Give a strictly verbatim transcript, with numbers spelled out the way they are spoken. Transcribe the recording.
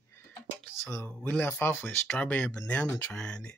So we left off with strawberry banana trying it.